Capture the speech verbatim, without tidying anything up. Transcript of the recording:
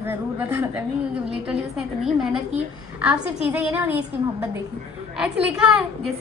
ज़रूर बताना चाहूँगी क्योंकि लिटरली उसने इतनी मेहनत की। आप सिर्फ चीज़ें ये ना और ये इसकी मोहब्बत देखें, ऐसे लिखा है जैसे।